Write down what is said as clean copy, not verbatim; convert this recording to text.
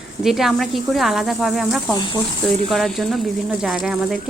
যেটা আমরা কি করি, আলাদাভাবে আমরা কম্পোস্ট তৈরি করার জন্য বিভিন্ন জায়গায় আমাদেরকে।